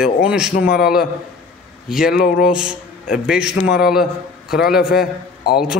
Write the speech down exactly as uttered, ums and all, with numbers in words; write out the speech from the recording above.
on üç numaralı Yellow Rose, beş numaralı Kral Efe, altı.